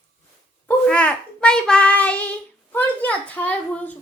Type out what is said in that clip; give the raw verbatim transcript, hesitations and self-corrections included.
아, 바이바이. 펄기야 잘 보여줘.